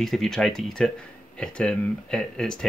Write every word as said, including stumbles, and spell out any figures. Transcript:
If you tried to eat it, it um it, it's.